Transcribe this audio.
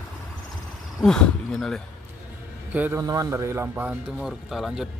Dingin kali. Oke teman-teman, dari Lampahan Timur kita lanjut.